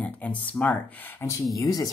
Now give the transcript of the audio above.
And smart, and she uses